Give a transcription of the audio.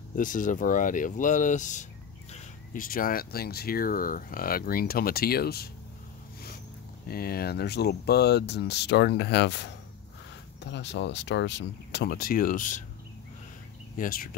This is a variety of lettuce. These giant things here are green tomatillos. And there's little buds and starting to have, I thought I saw the start of some tomatillos yesterday.